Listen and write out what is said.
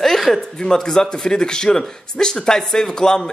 אויכעט, ווי מען האט געזאגט אין פריערדיגע שיעורים, ס'איז נישט די טייטש סובב כל עלמין.